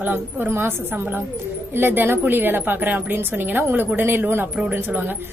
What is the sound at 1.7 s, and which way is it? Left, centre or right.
A woman's voice, right.